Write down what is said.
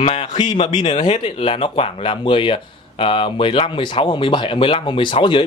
Mà khi mà pin này nó hết ấy, là nó khoảng là 10, 15, 16 hoặc 17, 15 hoặc 16 gì đấy.